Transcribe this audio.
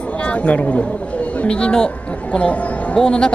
なるほど。右のこの棒の中。